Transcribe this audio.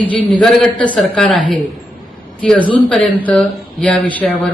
जी निगरगट्ट सरकार आहे ती अजूनपर्यंत या विषयावर.